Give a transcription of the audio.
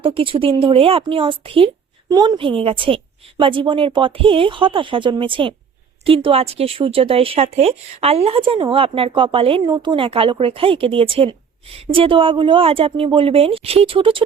তো কিছুদিন ধরে আপনি অস্থির, মন ভেঙে গেছে বা জীবনের পথে হতাশা জন্মেছে, কিন্তু আজকে সূর্যোদয়ের সাথে আল্লাহ যেন আপনার কপালে নতুন এক আলোকরেখা এঁকে দিয়েছেন। যে দোয়াগুলো আজ আপনি বলবেন, সেই ছোট ছোট